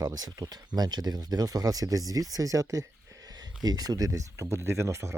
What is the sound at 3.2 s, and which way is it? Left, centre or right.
Speech, right.